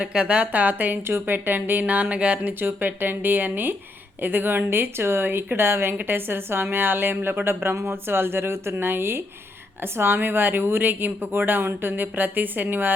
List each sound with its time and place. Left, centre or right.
0.0 s speech: centre